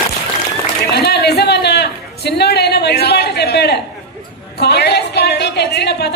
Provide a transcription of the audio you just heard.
అన్నా నిజమన్నా, చిన్నోడైనా మంచి మాట చెప్పాడు. కాంగ్రెస్ పార్టీ తెచ్చిన పథకం.